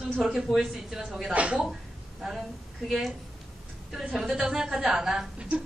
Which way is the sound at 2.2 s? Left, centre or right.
Centre.